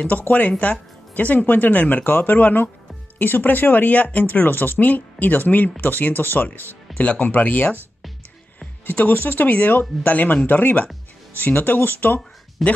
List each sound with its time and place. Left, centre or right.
0.3 s speech: left
8.8 s speech: left
12.6 s speech: centre